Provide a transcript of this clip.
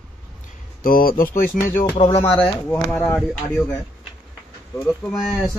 तो दोस्तों इसमें जो प्रॉब्लम आ रहा है वो हमारा ऑडियो का है। तो दोस्तों मैं ऐसा